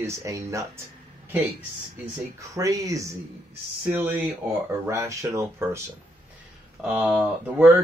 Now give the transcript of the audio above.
Is a nut case, is a crazy, silly, or irrational person. The word